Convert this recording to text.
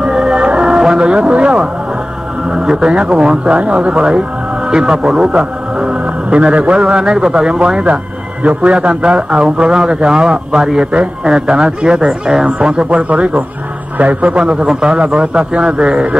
Cuando yo estudiaba, yo tenía como 11 años, 12 por ahí, y Papo Lucca. Y me recuerdo una anécdota bien bonita. Yo fui a cantar a un programa que se llamaba Varieté en el Canal 7 en Ponce, Puerto Rico. Que ahí fue cuando se compraron las dos estaciones de